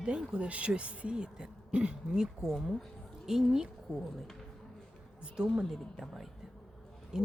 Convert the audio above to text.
День, коли щось сієте, нікому і ніколи з дому не віддавайте. І